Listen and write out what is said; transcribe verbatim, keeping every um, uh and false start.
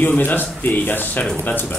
を目指していらっしゃるお立場。